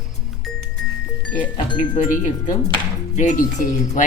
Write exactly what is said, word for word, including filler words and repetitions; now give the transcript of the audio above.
એ આપણી બરી એકદમ રેડી છે.